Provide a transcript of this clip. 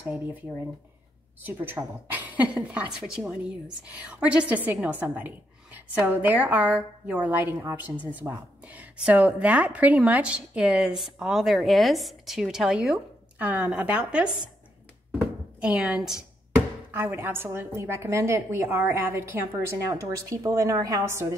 Maybe if you're in super trouble, that's what you want to use, or just to signal somebody. So there are your lighting options as well. So that pretty much is all there is to tell you about this. And I would absolutely recommend it. We are avid campers and outdoors people in our house, so